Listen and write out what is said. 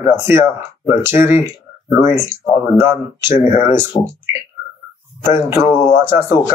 Grafia plăcerii al lui Dan C. Mihăilescu. Pentru această ocazie,